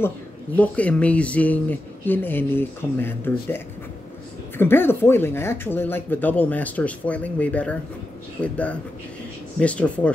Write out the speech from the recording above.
Look amazing in any commander deck. If you compare the foiling, I actually like the Double Masters foiling way better with the Mr.